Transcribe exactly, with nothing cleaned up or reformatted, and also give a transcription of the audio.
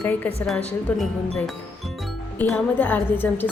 काही कचरा असेल तो निघून जाईल. यामध्ये अर्धे चमचे.